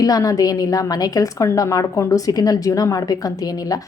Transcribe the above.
ಇಲ್ಲ ಅನ್ನೋದೇನಿಲ್ಲ. ಮನೆ ಕೆಲ್ಸ್ಕೊಂಡು ಮಾಡಿಕೊಂಡು ಸಿಟಿನಲ್ಲಿ ಜೀವನ ಮಾಡಬೇಕಂತ ಏನಿಲ್ಲ.